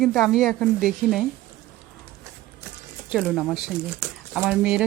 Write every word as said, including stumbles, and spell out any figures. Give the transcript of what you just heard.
কিন্তু আমি এখন দেখি নাই। চলুন আমার সঙ্গে। আমার মেয়েরা।